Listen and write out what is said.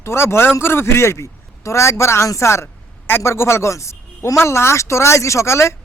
তোরা ভয়ঙ্করভাবে ফিরে আসবি। তোরা একবার আনসার, একবার গোপালগঞ্জ। ওমার লাশ তোরা আজকে সকালে।